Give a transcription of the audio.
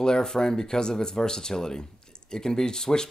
Airframe because of its versatility. It can be switched